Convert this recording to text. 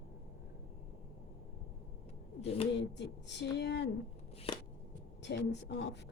The Magician Ten of